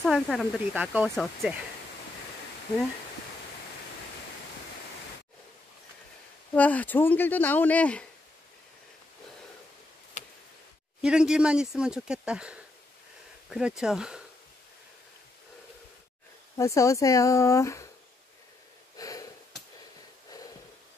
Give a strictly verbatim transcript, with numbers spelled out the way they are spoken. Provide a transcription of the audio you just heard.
한 사람들이 이거 아까워서 어째. 네? 와, 좋은 길도 나오네. 이런 길만 있으면 좋겠다. 그렇죠. 어서 오세요.